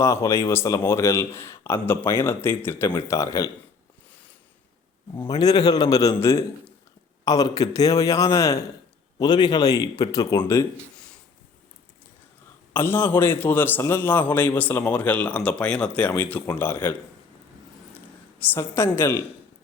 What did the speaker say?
அலைஹி வஸல்லம் அவர்கள் அந்த பயணத்தை திட்டமிட்டார்கள். மனிதர்களிடமிருந்து அதற்கு தேவையான உதவிகளை பெற்றுக்கொண்டு அல்லாஹுடைய தூதர் ஸல்லல்லாஹு அலைஹி வஸல்லம் அவர்கள் அந்த பயணத்தை அமைத்து கொண்டார்கள். சட்டங்கள்.